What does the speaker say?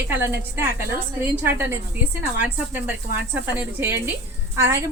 ఏ colour నచ్చితే ఆ colour screen shot అనేది తీసి నా వాట్సాప్ నెంబర్కి వాట్సాప్ అనేది చేయండి. అలాగే.